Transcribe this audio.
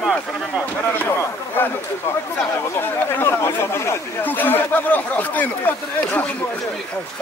معاك، ربي معاك، ربي معاك.